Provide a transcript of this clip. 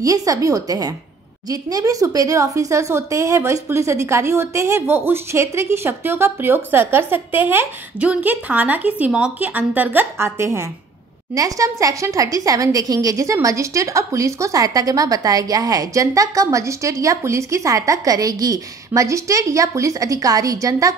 ये सभी होते हैं। जितने भी सुपेरियर ऑफिसर्स होते हैं, वरिष्ठ पुलिस अधिकारी होते हैं, वो उस क्षेत्र की शक्तियों का प्रयोग कर सकते हैं जो उनके थाना की सीमाओं के अंतर्गत आते हैं। नेक्स्ट हम सेक्शन 37 देखेंगे, जिसमें मजिस्ट्रेट और पुलिस को सहायता के बारे में बताया गया है। जनता कब मजिस्ट्रेट या पुलिस की सहायता करेगी? मजिस्ट्रेट या पुलिस अधिकारी जनता।